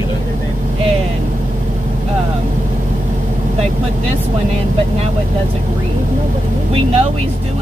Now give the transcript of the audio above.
And they put this one in, but now it doesn't read. We know he's doing.